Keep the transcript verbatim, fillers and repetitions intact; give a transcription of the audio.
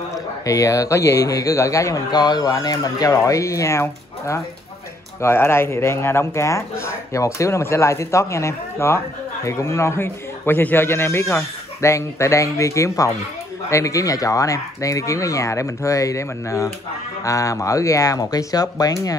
Thì uh, có gì thì cứ gửi cá cho mình coi và anh em mình trao đổi với nhau. Đó. Rồi ở đây thì đang đóng cá. Và một xíu nữa mình sẽ live TikTok nha anh em. Đó, thì cũng nói quay sơ sơ cho anh em biết thôi. Đang tại đang đi kiếm phòng, đang đi kiếm nhà trọ anh em, đang đi kiếm cái nhà để mình thuê, để mình à, mở ra một cái shop bán.